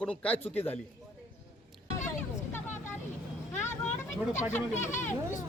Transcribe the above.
कडून काय चुकी झाली? हाँ, रोड में कितने खड्डे हैं।